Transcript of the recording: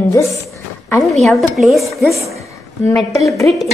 This, and we have to place this metal grid.